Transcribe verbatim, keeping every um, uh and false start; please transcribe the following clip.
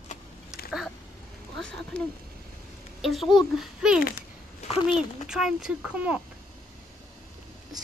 Uh, what's happening? It's all the fizz coming, trying to come up.